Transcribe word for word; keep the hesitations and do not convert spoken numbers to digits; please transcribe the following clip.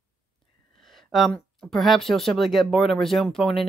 Um, perhaps he'll simply get bored and resume phoning.